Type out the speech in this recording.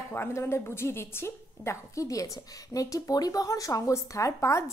দেখো আমি তোমাদের বুঝিয়ে দিচ্ছি। দেখো কি দিয়েছে, একটি পরিবহন সংস্থার 5